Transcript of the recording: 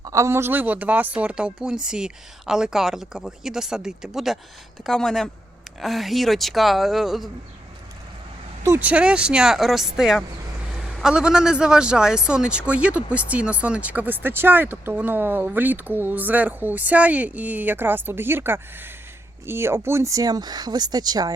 Або, можливо, два сорта опунції, але карликових, і досадити. Буде така в мене гірочка. Тут черешня росте, але вона не заважає. Сонечко є, тут постійно сонечка вистачає, тобто воно влітку зверху сяє, і якраз тут гірка, і опунціям вистачає.